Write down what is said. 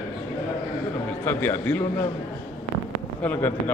Δεν νομίζω, θα διαδήλωναν, θα έλεγαν την